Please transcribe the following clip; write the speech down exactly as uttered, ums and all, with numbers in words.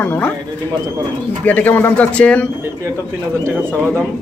না? হ্যাঁ, এটা ডিম বাচ্চা করানো। পেয়ারটা কেমন দাম চাচ্ছেন? এই পেয়ারটা তিন হাজার টাকা চাওয়া দাম।